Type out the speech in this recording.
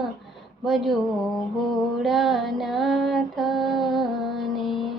ભજો ભોળાનાથને.